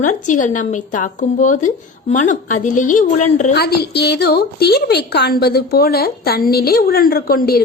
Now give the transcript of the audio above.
உணர்ச்சிகள் நம்மை தாக்கும்போது மனம் அதிலேயே உழன்று அதில் ஏதோ தீர்வை காண்பது போல தன்னிலே உழன்று கொண்டிருக்கும்.